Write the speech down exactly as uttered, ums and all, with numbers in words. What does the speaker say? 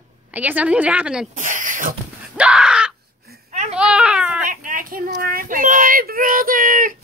I guess nothing's happening. Ah! Um, okay, so that guy came alive. Like, My brother!